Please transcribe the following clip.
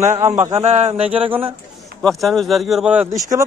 Almoq ana ne kerak uni? Bog'chani o'zlari ko'rib oladi. Ish qilib.